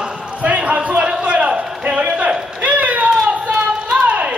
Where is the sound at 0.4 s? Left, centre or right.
Right.